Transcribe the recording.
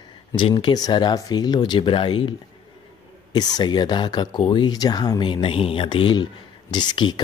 जिनके सराफील व जिब्राइल, इस सैयदा का कोई जहां में नहीं अदील, जिसकी।